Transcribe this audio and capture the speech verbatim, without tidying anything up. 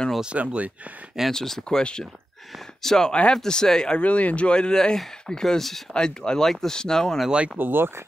General Assembly answers the question. So I have to say I really enjoy today because I, I like the snow and I like the look.